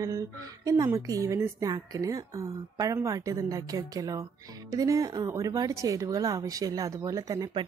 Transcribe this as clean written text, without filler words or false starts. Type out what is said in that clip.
ഇനി നമുക്ക് ഈവനിങ് സ്നാക്കിന് പഴം വാട്ടിയത് ഉണ്ടാക്കി നോക്കിയാലോ. ഇതിന് ഒരുപാട് ചേരുവകൾ ആവശ്യമില്ല. അതുപോലെ തന്നെ.